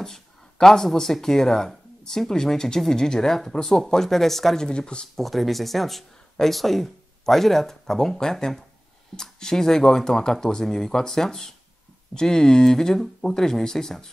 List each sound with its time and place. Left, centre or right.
0.0 s speech: centre
4.6 s speech: centre
5.1 s speech: centre